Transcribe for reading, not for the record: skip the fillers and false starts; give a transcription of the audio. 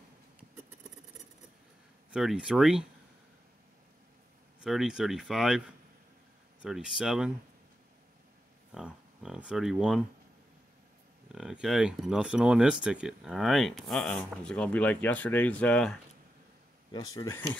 33, 30, 35, 37, oh, 31. Okay, nothing on this ticket. All right. Uh-oh. Is it going to be like yesterday's